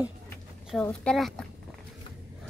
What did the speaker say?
So tara.